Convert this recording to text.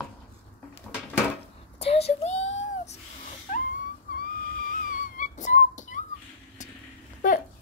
It has wings. It's so cute. But.